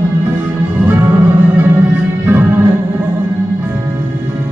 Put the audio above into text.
(no speech)